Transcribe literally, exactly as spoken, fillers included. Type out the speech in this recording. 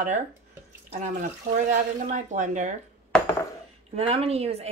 And I'm gonna pour that into my blender. And then I'm gonna use